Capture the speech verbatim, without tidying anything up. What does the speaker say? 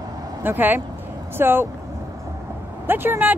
Okay? So let your imagination